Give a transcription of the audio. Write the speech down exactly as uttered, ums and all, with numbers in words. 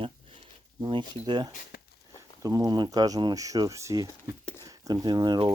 В них іде. Тому ми кажемо, що всі контейнеровані.